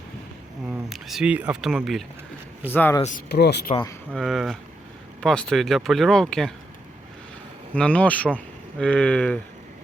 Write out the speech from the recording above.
Свій автомобіль. Зараз просто пастою для поліровки наношу.